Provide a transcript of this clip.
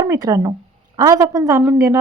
मित्रांनो, आज आपण जाणून घेणार.